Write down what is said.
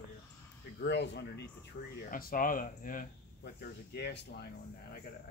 The grill's underneath the tree there. I saw that, yeah. But there's a gas line on that. I gotta.